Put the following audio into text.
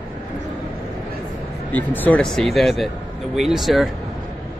You can sort of see there that the wheels are